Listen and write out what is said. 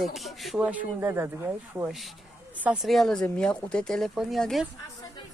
შუაში უნდა დადგე, აი შუაში. სასრიალოზე მიაყუდე ტელეფონი აგერ.